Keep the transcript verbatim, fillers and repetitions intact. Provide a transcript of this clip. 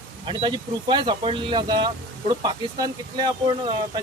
आनी ताजी प्रुफाय सापडलेली आसा. पूण पाकिस्तान कितले आपूण.